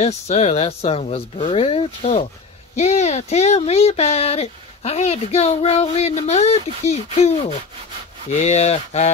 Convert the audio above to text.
Yes, sir, that sun was brutal. Yeah, tell me about it. I had to go roll in the mud to keep cool. Yeah, I